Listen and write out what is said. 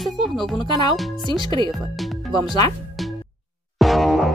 Se for novo no canal, se inscreva. Vamos lá?